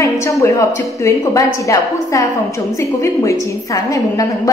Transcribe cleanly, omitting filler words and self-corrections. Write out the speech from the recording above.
Trong buổi họp trực tuyến của Ban Chỉ đạo Quốc gia phòng chống dịch COVID-19 sáng ngày 5 tháng 7.